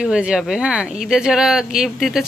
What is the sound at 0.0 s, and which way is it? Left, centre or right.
Speech, centre.